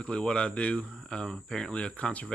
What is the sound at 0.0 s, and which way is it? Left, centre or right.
Speech, centre.